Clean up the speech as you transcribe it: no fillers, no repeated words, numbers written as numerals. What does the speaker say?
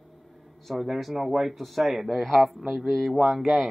So there is no way to say it. They have maybe one game.